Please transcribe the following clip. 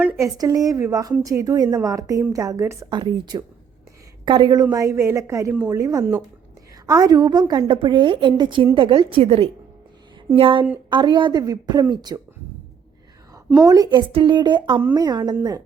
എസ്റ്റെല്ലയെ വിവാഹം ചെയ്തു എന്ന വാർത്തയും ജാഗേഴ്സ് അറിയിച്ചു. കറികളുമായി വേലക്കാരി മോളി വന്നു. ആ രൂപം കണ്ടപ്പോഴേ എന്റെ ചിന്തകൾ ചിതറി. ഞാൻ അറിയാതെ വിഭ്രമിച്ചു. മോളി എസ്റ്റെല്ലയുടെ അമ്മയാണെന്ന്.